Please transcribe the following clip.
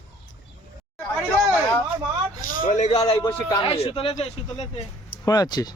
কোথায় যাচ্ছিস?